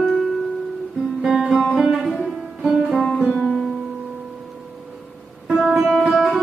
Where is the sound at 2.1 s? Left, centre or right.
Centre.